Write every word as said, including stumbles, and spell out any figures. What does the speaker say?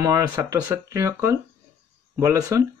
ছাত্ৰ ছাত্ৰীসকল, ব'লাচোন।